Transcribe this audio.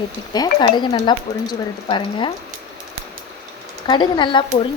சேர்த்திக்கிட்டேன். கடுகு நல்லா பொரிஞ்சு வருது பாருங்கள். கடுகு நல்லா பொரிஞ்சு.